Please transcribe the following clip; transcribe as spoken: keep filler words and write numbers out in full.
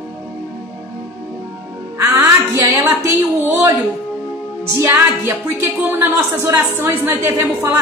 A águia, ela tem o olho de águia, porque como nas nossas orações nós devemos falar.